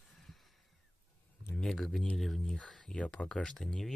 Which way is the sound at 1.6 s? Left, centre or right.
Centre.